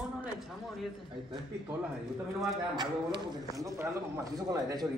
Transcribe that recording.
No le echamos ahorita. Hay tres pistolas ahí. Yo también no voy a quedar mal, güey, bueno, porque ando parando macizo con la derecha ahorita.